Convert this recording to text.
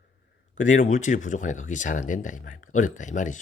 근데 이런 물질이 부족하니까 그게 잘 안 된다 이 말입니다. 어렵다 이 말이죠.